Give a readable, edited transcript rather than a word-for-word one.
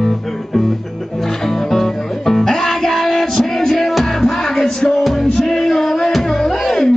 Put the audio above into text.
I got a change in my pockets going jing-a-ling-a-ling.